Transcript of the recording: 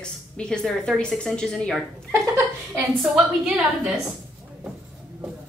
Because there are 36 inches in a yard. And so what we get out of this